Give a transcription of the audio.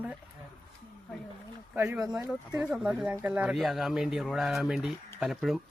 വഴി വന്നതിൽ ഒത്തിരി സന്തോഷം ഞങ്ങൾക്ക് എല്ലാവർക്കും. വഴിയാകാൻ വേണ്ടി, റോഡാകാൻ വേണ്ടി പലപ്പോഴും.